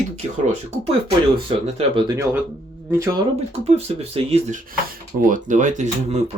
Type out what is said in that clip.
Відгуки хороші. Купив, поняв, все, не треба до нього нічого робити, купив собі, все, їздиш. Вот, давайте вже ми.